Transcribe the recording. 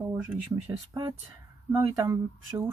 Położyliśmy się spać. No i tam przy